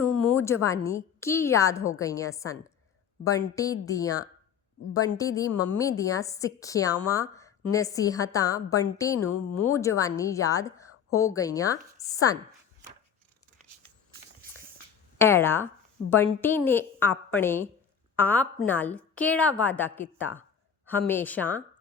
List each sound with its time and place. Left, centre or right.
0.3 s a woman's voice: centre
15.2 s a woman's voice: centre